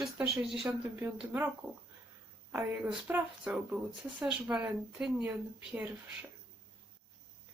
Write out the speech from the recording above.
365 roku, a jego sprawcą był cesarz Walentynian I.